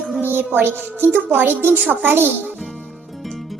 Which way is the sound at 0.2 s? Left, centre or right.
Right.